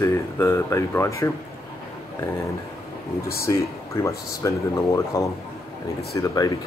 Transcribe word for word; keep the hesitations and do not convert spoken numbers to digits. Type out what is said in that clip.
The baby brine shrimp, and you just see it pretty much suspended in the water column, and you can see the baby.